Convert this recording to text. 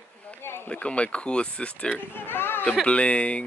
Look at my cool sister. The bling.